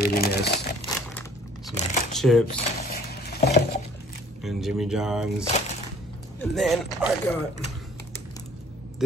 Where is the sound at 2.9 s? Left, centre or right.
Left.